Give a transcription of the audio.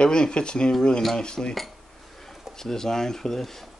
Everything fits in here really nicely. It's designed for this.